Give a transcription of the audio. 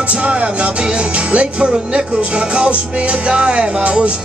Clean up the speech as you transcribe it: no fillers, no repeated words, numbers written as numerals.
Time now being late for a nickel's gonna cost me a dime. I was